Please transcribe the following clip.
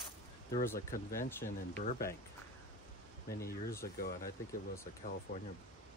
There was a convention in Burbank many years ago, and I think it was a California.